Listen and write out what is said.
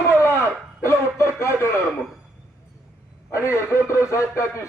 बोलणार, त्याला उत्तर काय देणार मग? आणि यशवंतराव साहेब त्या दिवशी.